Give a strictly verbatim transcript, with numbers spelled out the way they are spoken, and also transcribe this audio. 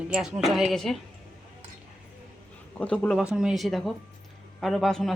Gas মোছা হয়ে গেছে। কতগুলো বাসন মেজেছি দেখো, আরও বাসন।